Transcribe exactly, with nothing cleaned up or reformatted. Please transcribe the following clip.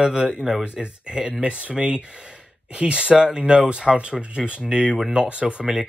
That, you know, is, is hit and miss for me. He certainly knows how to introduce new and not so familiar